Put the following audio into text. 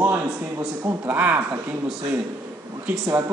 Quem você contrata, o que que você vai